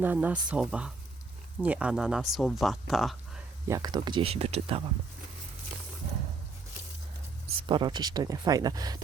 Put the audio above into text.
Ananasowa, nie ananasowata, jak to gdzieś wyczytałam. Sporo czyszczenia, fajne.